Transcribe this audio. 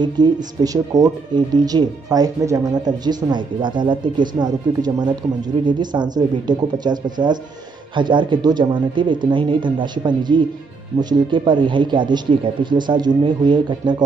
की special court ADJ 5 में जमानत अर्जी सुनाई गई। अदालत ने केस में आरोपियों की जमानत को मंजूरी दे दी। सांसद बेटे को 50-50 हजार के दो जमानती व इतना ही नहीं, धनराशि पर निजी मुचलके पर रिहाई के आदेश दिए गए। पिछले साल जून में हुई घटना का।